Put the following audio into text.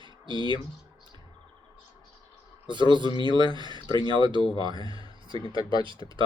І зрозуміли, прийняли до уваги. Сьогодні так, бачите,